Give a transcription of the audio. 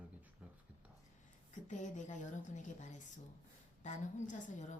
주기로 약속했다. 그때에 내가 여러분에게 말했소. 나는 혼자서 여러분을.